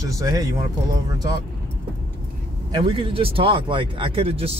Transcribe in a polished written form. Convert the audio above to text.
Just say, hey, you want to pull over and talk? And we could have just talked. Like, I could have just